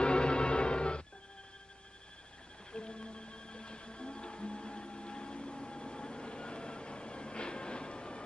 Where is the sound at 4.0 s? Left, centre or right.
Left.